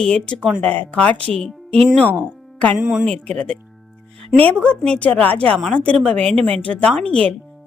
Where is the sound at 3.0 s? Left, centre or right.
Centre.